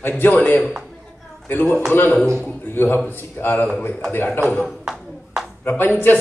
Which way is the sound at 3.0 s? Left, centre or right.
Left.